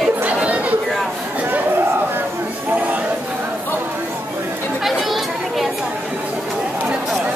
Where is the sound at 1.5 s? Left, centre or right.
Right.